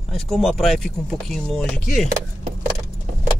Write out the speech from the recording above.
Mas como a praia fica um pouquinho longe aqui,